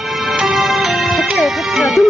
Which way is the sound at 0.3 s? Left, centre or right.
Centre.